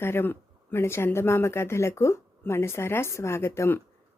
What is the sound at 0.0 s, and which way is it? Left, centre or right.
Speech, left.